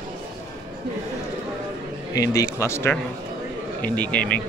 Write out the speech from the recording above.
Indie Cluster, Indie Gaming.